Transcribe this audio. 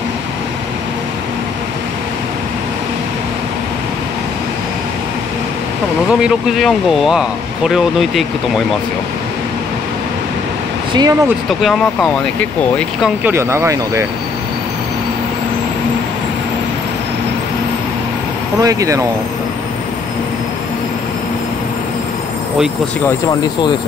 多分のぞみ64号はこれを抜いていくと思いますよ。新山口徳山間はね、結構駅間距離は長いので、この駅での追い越しが一番理想です。